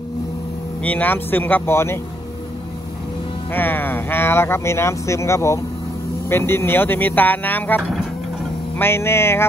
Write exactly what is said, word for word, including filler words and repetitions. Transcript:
มีน้ำซึมครับบ่อนี้ ฮ่าฮาแล้วครับมีน้ำซึมครับผม เป็นดินเหนียวแต่มีตาน้ำครับ ไม่แน่ครับ